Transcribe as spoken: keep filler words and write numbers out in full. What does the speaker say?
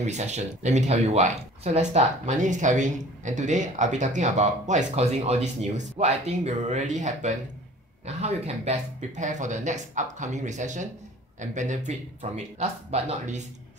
Recession. Let me tell you why. So let's start. My name is Kelvin, and today I'll be talking about what is causing all this news, what I think will really happen, and how you can best prepare for the next upcoming recession and benefit from it. Last but not least,